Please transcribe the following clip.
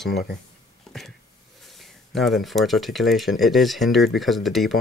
Looking. Now then, for its articulation, it is hindered because of the deep.